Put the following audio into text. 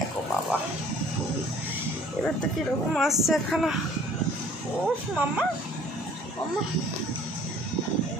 দেখো বাবা, এবার তো কীরকম আসছে এখানে। ও মাম্মা মাম্মা।